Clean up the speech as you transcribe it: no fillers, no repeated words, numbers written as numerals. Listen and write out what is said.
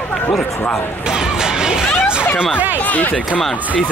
What a crowd. Come on, Ethan, come on, Ethan.